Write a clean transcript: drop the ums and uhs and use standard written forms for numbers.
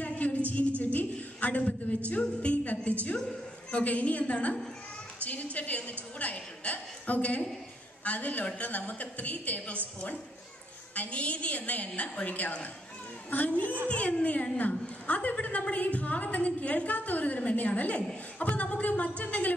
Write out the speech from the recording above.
ഒരു ചീനിച്ചട്ടി അടുപ്പത്ത് വെച്ചു, തീ കത്തിച്ചു. ഓക്കെ, ഇനി എന്താണ്? ചീനിച്ചട്ടി ഒന്ന് ചൂടായിട്ടുണ്ട്. ഓക്കെ, അതിലോട്ട് നമുക്ക് 3 ടേബിൾ സ്പൂൺ അനീതി എന്ന എണ്ണ ഒഴിക്കാവുന്നതാണ്. അനീതി എന്ന എണ്ണ, അതിവിടെ നമ്മുടെ ഈ ഭാഗത്തങ്ങ് കേൾക്കാത്ത ഒരു തരം എണ്ണയാണല്ലേ? അപ്പൊ നമുക്ക് മറ്റെന്തെങ്കിലും